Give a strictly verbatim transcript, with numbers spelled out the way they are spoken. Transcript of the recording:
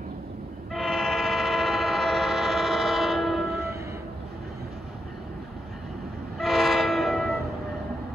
(no speech)